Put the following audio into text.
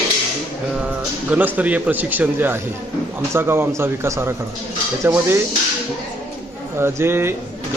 गणस्तरीय प्रशिक्षण जे आहे, आमचा गाव आमचा विकास आराखडा, त्याच्यामध्ये जे